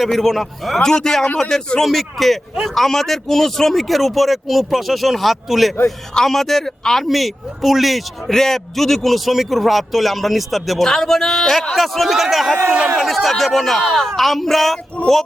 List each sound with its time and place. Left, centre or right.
0.0 s a man's voice: centre
15.0 s speech: centre